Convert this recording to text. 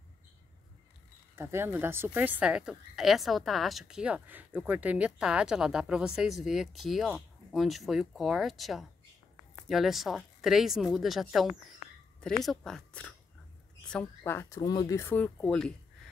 Tá vendo? Dá super certo. Essa outra haste aqui, ó, eu cortei metade, ela dá pra vocês ver aqui, ó, onde foi o corte, ó. E olha só, três mudas já estão, três ou quatro? São quatro, uma bifurcou ali.